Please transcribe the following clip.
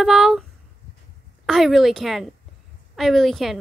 Of all, I really can't.